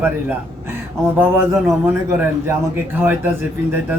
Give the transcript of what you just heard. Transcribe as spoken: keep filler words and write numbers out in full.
পারি না। আমার বাবা যেন মনে করেন যে আমাকে খাওয়াইতেছে, পিন্দাইতেছে।